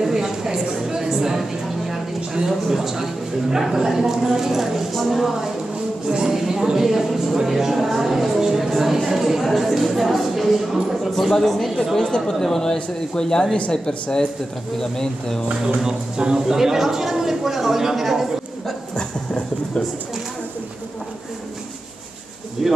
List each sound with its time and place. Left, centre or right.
0.0 s a sound: centre
2.7 s a woman's voice: centre
12.3 s a man's voice: centre
13.6 s a man's voice: left
15.8 s a woman's voice: centre
18.9 s a sound: left
22.6 s a woman's voice: centre